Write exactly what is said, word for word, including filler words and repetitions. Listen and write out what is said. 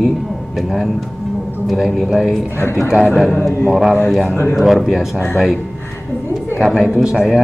Dengan nilai-nilai etika dan moral yang luar biasa baik. Karena itu saya